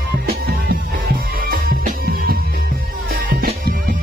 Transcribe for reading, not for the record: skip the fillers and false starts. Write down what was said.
(no speech)